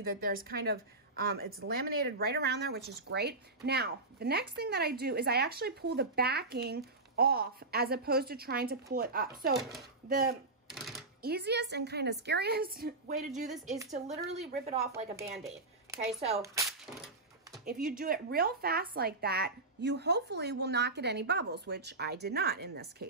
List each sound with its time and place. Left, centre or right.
0.0 s a woman's voice: right
9.6 s speech: centre
10.0 s a woman's voice: right
10.7 s typewriter: centre
11.2 s a woman's voice: right
16.3 s a sound: centre
17.8 s speech: right